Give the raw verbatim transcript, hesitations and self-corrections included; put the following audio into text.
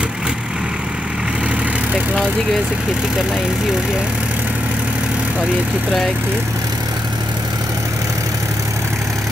Technology की वजह से खेती करना इजी हो गया है। और ये जुत रहा है खेत।